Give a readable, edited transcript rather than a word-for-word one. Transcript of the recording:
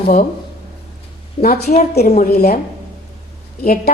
நம்ம நாச்சியார் திருமொழியில் 8.